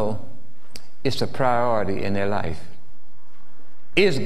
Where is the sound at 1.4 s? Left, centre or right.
Left.